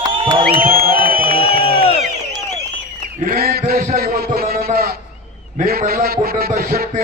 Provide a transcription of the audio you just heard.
ತಾವು ಈ ಸಂದರ್ಭದಲ್ಲಿ ತಾವು ಯೋಚನೆ ಮಾಡಿ. ಇಡೀ ದೇಶ ಇವತ್ತು ನನ್ನನ್ನ ನೀವೆಲ್ಲ ಕೊಟ್ಟಂತ ಶಕ್ತಿ.